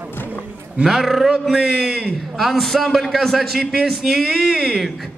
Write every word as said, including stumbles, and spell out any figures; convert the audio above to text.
Народный ансамбль казачьей песни «Ик».